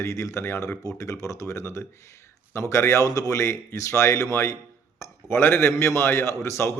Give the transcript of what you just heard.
രീതിയിൽ തന്നെയാണ് റിപ്പോർട്ടുകൾ പുറത്തു വരുന്നത്. നമുക്കറിയാവുന്നതുപോലെ ഇസ്രായേലുമായി വളരെ രമ്യമായ ഒരു സൗഹൃദ